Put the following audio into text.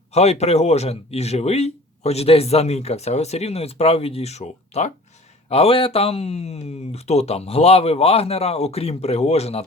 Хай Пригожин і живий, хоч десь заникався, але все рівно від справ відійшов, так? Але там, хто там, глави Вагнера, окрім Пригожина,